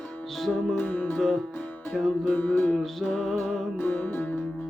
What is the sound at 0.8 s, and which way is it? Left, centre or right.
Music, left.